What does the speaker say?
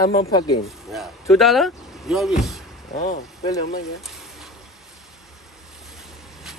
How much parking? Yeah. $2? Your wish. 哦，俾2蚊嘅。